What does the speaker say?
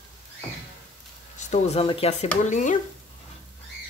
Estou usando aqui a cebolinha.